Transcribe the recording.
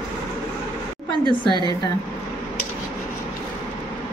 പഞ്ചസാര കേട്ടാ.